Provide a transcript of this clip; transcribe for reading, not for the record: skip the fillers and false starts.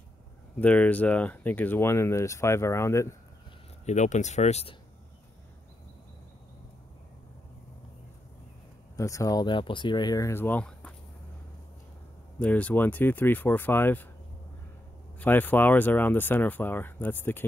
There's, I think there's one and there's five around it. It opens first. That's how all the apples see right here as well. There's 1, 2, 3, 4, 5. 5 flowers around the center flower. That's the king.